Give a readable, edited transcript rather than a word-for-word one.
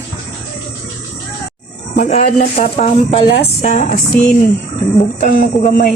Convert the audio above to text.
Mag-add na ta pampalasa, asin. Bugtang mo ko gamay.